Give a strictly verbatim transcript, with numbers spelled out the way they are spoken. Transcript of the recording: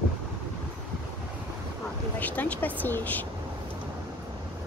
Ó, tem bastante pecinhas.